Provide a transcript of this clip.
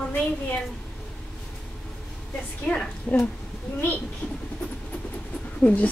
Scandinavian Duskana. Yeah. Unique. Would you